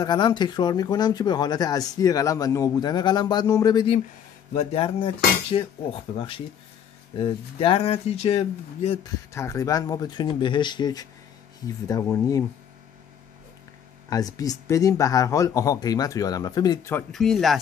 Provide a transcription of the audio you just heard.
قلم تکرار می‌کنم که به حالت اصلی قلم و نو بودن قلم باید نمره بدیم و در نتیجه، اخ ببخشید، در نتیجه یه تقریبا ما بتونیم بهش یک 17.5 از 20 بدیم. به هر حال آها، قیمت رو یادم رفت. ببینید، توی این لحظه.